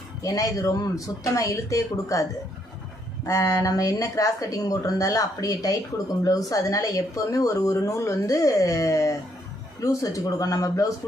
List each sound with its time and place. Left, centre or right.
0.2 s speech: left
3.2 s speech: left